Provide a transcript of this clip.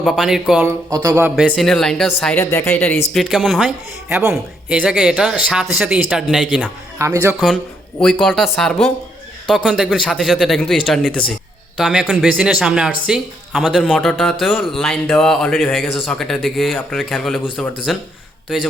বা পানির কল অথবা বেসিনের লাইনটা সাইডে দেখা এটার স্পিড কেমন হয় এবং এই জায়গায় এটা সাথে সাথে স্টার্ট নেয় কিনা। আমি যখন ওই কলটা ছাড়বো তখন দেখবেন সাথে সাথে এটা কিন্তু স্টার্ট নিতেছে। তো আমি এখন বেসিনের সামনে আসছি, আমাদের মোটরটাতেও লাইন দেওয়া অলরেডি হয়ে গেছে, সকেটের দিকে আপনারা খেয়াল করলে বুঝতে পারতেছেন। তো এই যে।